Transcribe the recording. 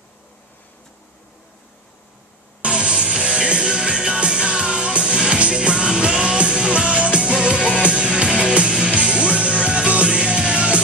In the midnight hour, she cried more, more, more. With a rebel yell.